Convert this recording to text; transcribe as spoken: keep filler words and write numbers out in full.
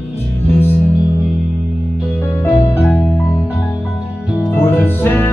To listen for the sound.